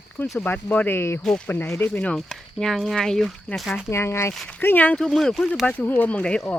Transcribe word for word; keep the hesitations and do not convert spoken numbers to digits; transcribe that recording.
คุณสมบัติบ่ได้หกปานใดเด้พี่น้องย่างง่ายอยู่นะคะย่างง่ายคือย่างทุกมื้อคุณสมบัติสิฮู้ว่าหม่องใดออก